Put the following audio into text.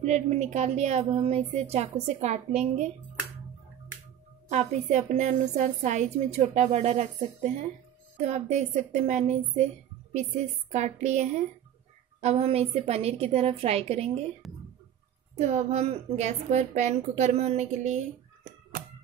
Plate में निकाल लिया। अब हम इसे चाकू से काट लेंगे। आप इसे अपने अनुसार साइज में छोटा बड़ा रख सकते हैं। तो आप देख सकते हैं मैंने इसे पीसेस काट लिए हैं। अब हम इसे पनीर की तरह फ्राई करेंगे। तो अब हम गैस पर पैन को गर्म होने के लिए।